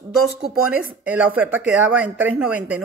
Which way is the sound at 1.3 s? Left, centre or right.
Centre.